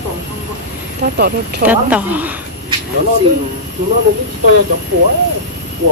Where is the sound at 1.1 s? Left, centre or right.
Right.